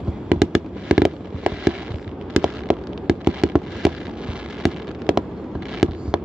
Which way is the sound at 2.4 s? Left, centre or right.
Centre.